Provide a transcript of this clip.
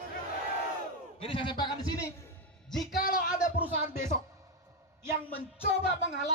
Jadi saya sampaikan di sini, jikalau ada perusahaan besok yang mencoba menghalangi.